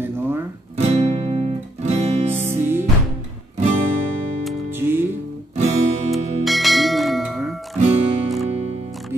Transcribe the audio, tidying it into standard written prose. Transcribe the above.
Minor, C, G, E minor, B.